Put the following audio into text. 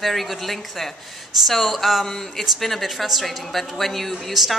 Very good link there. So it's been a bit frustrating, but when you start